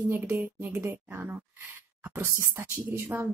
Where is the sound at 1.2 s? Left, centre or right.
Right.